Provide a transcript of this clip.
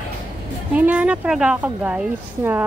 May hinahanap talaga ako guys na